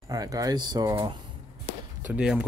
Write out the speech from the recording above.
Alright guys, so today I'm